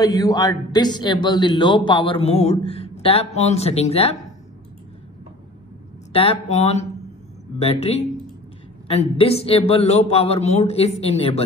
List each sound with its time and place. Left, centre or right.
0.0 s a man's voice: centre
6.1 s a man's voice: left